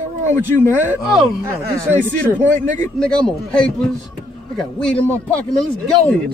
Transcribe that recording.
What's wrong with you, man? Oh, no. This ain't Cedar Point, nigga. Nigga, I'm on papers. I got weed in my pocket, man. Let's go.